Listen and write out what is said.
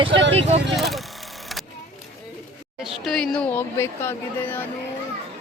ಎಷ್ಟೊತ್ತಿಗೆ ಹೋಗ್ತೀವೋ, ಎಷ್ಟು ಇನ್ನೂ ಹೋಗ್ಬೇಕಾಗಿದೆ ನಾನು.